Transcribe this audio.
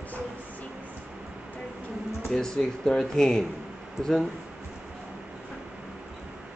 It's 6:13. It's 6:13. 뜻은?